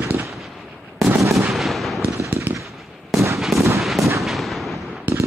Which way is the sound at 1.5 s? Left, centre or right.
Centre.